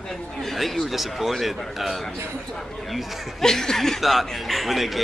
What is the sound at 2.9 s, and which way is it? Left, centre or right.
A woman's voice, centre.